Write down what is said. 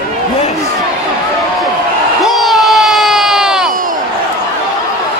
Yes.